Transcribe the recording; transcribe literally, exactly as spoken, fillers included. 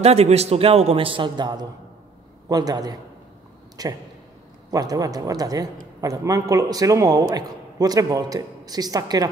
Guardate questo cavo com'è saldato, guardate, cioè, guarda, guarda, guardate, eh. Guarda, manco lo, se lo muovo, ecco, due o tre volte si staccherà.